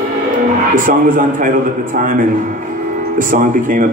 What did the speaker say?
The song was untitled at the time, and the song became a